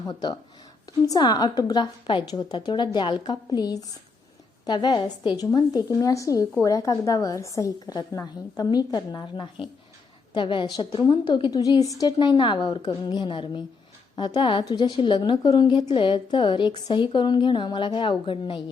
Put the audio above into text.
होतं. तुमचा ऑटोग्राफ पाहिजे होता, तेवढा द्याल का प्लीज? त्यावेळेस तेजू म्हणते की मी अशी कोऱ्या कागदावर सही करत नाही, तर मी करणार नाही. त्यावेळेस शत्रू म्हणतो की तुझी इस्टेट नाही नावावर करून घेणार मी. आता तुझ्याशी लग्न करून घेतलंय तर एक सही करून घेणं मला काही अवघड नाही.